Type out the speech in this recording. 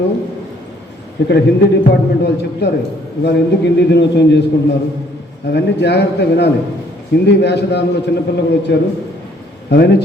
ఇక్కడ హిందీ డిపార్ట్మెంట్ వాళ్ళు చెప్తారు ఇవాళ ఎందుకు హిందీ దినోత్సవం చేసుకుంటున్నారు, అవన్నీ జాగ్రత్తగా వినాలి. హిందీ వేషధారణలో చిన్నపిల్లలు కూడా వచ్చారు, అవన్నీ.